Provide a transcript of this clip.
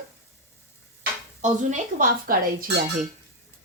अजून एक वाफ काढायची आहे.